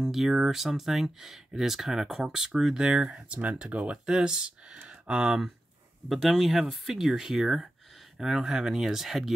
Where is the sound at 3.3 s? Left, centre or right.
Right.